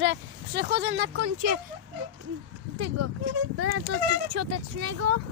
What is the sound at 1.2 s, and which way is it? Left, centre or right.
Speech, right.